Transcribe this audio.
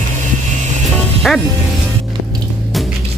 Ed.